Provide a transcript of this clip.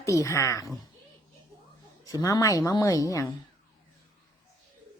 ตี 5 พุ้น สิมาใหม่มาเมยอิหยัง